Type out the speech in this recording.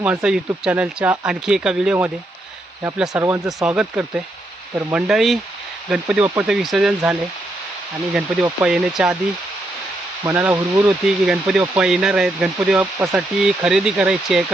माणसं यूट्यूब चॅनलच्या आणखी एका व्हिडिओमध्ये मी आपल्या सर्वांचं स्वागत करतो आहे. तर मंडळी, गणपती बाप्पाचं विसर्जन झाले आणि गणपती बाप्पा येण्याच्या आधी मनाला हुरहुर होती की गणपती बाप्पा येणार आहेत, गणपती बाप्पासाठी खरेदी करायची आहे.